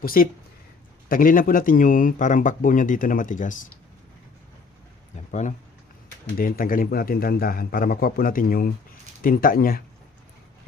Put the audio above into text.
Pusit. Tanggalin lang po natin yung parang backbone niya dito na matigas. Yan po, ano. And then, tanggalin po natin dandahan para makuha po natin yung tinta niya.